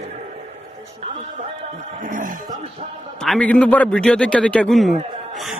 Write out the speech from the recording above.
আমি কিন্তু পরে ভিডিও দেখে দেখে গুনমু।